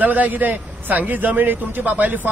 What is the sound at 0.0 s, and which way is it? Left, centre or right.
A man's voice, right.